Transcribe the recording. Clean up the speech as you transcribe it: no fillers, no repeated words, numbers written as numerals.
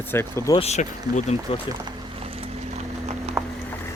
Це як то дощик, будемо трохи.